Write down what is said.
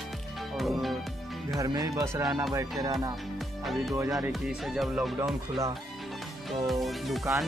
और घर में ही बस रहना, बैठे रहना। अभी 2021 से जब लॉकडाउन खुला तो दुकान।